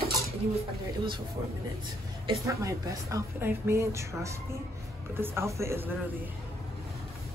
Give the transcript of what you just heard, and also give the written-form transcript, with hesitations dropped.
And he was under, it was for 4 minutes. It's not my best outfit I've made, trust me, but this outfit is literally.